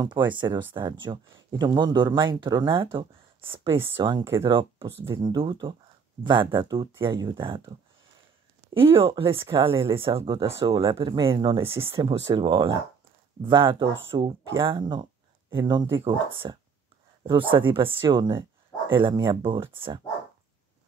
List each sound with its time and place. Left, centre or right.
0.0 s speech: centre
8.7 s speech: right